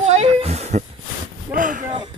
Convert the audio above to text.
Go, girl.